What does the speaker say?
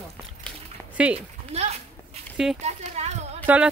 Sí. No. Sí. Está cerrado ahora. Solo.